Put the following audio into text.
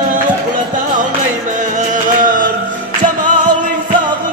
Uxlata olmayman. Jamoling.